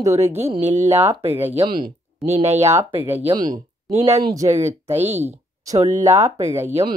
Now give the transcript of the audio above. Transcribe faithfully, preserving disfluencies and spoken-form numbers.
துருகி நில்லா பிழையும் நினையா பிழையும் நினஞ்செழுத்தை சொல்லா பிழையும்.